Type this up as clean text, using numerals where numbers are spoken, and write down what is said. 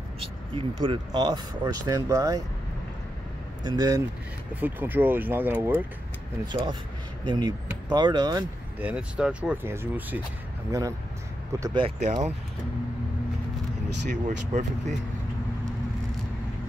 You can put it off or standby, and then the foot control is not going to work when it's off. Then when you power it on, then it starts working, as you will see. I'm going to put the back down, and you see it works perfectly.